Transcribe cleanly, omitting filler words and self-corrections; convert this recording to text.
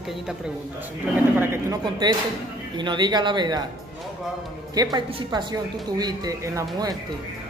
Pequeñita pregunta, simplemente para que tú nos contestes y nos digas la verdad. ¿Qué participación tú tuviste en la muerte?